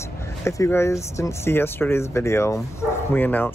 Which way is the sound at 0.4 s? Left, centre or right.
Centre.